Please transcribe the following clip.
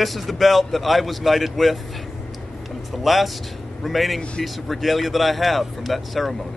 This is the belt that I was knighted with, and it's the last remaining piece of regalia that I have from that ceremony.